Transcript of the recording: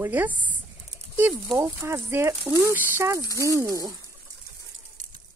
Folhas e vou fazer um chazinho.